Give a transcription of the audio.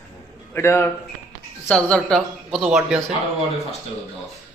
এটা চার্জারটা কত ওয়াট দিয়ে আছে? 18 ওয়াটের ফাস্ট চার্জার দেওয়া আছে।